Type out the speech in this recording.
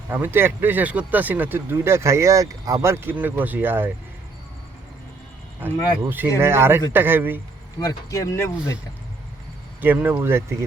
আমি তো একটাই শেষ করতেছি না, তুই দুইটা খাইয়া আবার কেমনে কষি আয়। রুচি নাই, আরেকটা খাইবি। তোমার কেমনে বুঝাইতাম? কেমনে বুঝাইতে কি?